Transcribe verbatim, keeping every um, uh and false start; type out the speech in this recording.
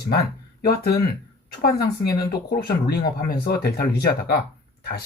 여하튼 초반 상승에는 또 콜옵션 rolling up 하면서 델타를 유지하다가 다시.